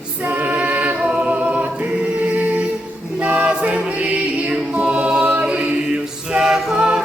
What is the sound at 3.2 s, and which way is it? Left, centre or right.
Music, centre.